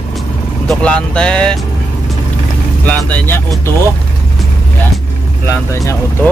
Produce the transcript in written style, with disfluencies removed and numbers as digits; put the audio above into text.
Untuk lantainya utuh ya, lantainya utuh.